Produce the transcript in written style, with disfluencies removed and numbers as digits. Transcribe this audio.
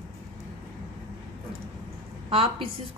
आप पीसेस।